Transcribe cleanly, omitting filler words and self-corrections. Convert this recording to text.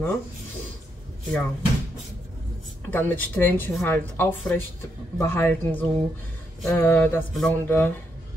Ne? Ja. Dann mit Strähnchen halt aufrecht behalten, so das Blonde.